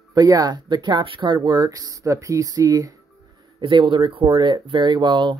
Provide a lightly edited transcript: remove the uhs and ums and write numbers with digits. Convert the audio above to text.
But yeah, the capture card works. The PC is able to record it very well.